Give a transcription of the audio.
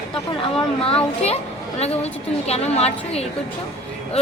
তখন আমার মা উঠে ওনাকে বলছে, তুমি কেন মারছো, এই করছো?